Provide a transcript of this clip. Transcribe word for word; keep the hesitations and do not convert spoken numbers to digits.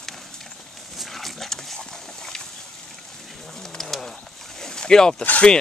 Get off the fence.